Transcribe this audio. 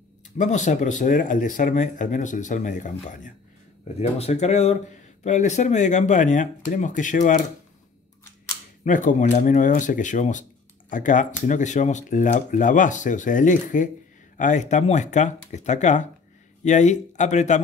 Vamos a proceder al desarme, al menos el desarme de campaña. Retiramos el cargador. Para el desarme de campaña tenemos que llevar, no es como en la M911 que llevamos acá, sino que llevamos la base, o sea el eje, a esta muesca que está acá, y ahí apretamos.